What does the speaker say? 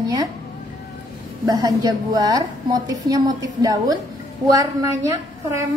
Bahan jaguar, motifnya motif daun, warnanya krem.